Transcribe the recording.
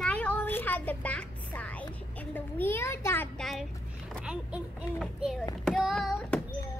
I only had the back side and the wheel that and the door here.